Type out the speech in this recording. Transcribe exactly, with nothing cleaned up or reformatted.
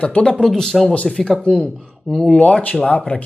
Toda a produção, você fica com um lote lá para